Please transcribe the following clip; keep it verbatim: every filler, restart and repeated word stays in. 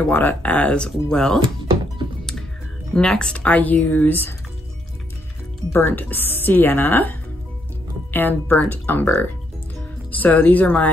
Iwata as well. Next, I use burnt sienna and burnt umber. So these are my